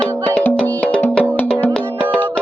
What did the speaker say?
बाईची पूजा.